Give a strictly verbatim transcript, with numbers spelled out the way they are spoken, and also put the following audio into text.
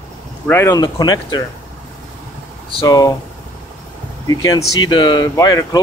Right on the connector. So you can see the wire close.